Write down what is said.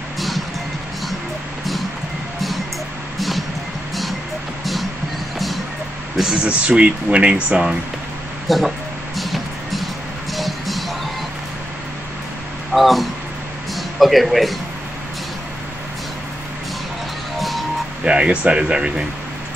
This is a sweet winning song. Okay, wait. Yeah, I guess that is everything.